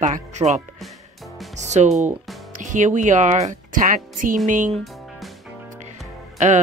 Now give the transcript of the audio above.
Backdrop. So here we are tag teaming.